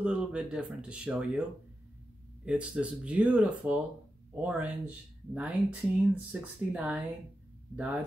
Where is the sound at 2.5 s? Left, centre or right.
Centre.